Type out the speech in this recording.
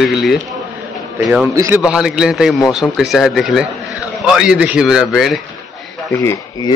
के लिए। तो हम इसलिए बाहर निकले हैं ताकि मौसम कैसा है देख लें। और ये देखिए मेरा बेड, देखिए ये।